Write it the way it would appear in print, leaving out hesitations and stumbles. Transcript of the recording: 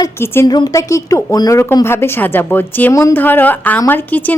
Kitchen রুমটাকে একটু অন্যরকমভাবে সাজাবো। যেমন ধরো আমার কিচেন